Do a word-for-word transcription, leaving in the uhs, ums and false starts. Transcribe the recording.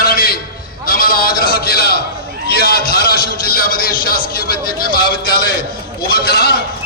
आम्हाला आग्रह केला की या धाराशिव जिल्ह्यामध्ये शासकीय वैद्यकीय महाविद्यालय उभं करा.